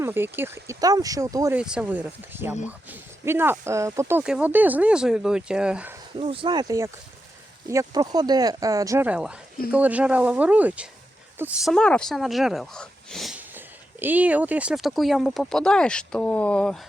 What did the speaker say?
В яких і там ще утворюється вири в тих ямах. Війна, потоки води знизу йдуть, ну, знаєте, як проходи джерела. І коли джерела вирують, тут Самара вся на джерелах. І от якщо в таку яму попадаєш, то